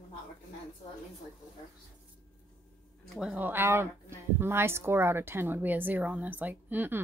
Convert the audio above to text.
Not recommend, so that means like the worst. Well, my score out of 10 would be a 0 on this. Like, mm-mm.